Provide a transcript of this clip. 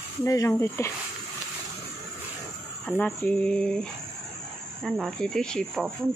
Nplej zoo tiag tiag. Qhov no ces, no ces twb tsis pom puag.